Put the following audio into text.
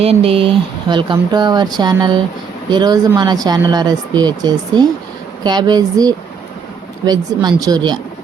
అండి, welcome to our channel. ఈరోజు మన ఛానల్ రెసిపీ వచ్చేసి క్యాబేజీ వెజ్ మంచూరియా.